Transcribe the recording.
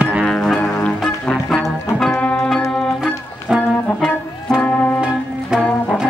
(no speech)